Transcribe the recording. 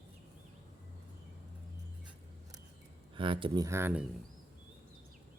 5จะมี51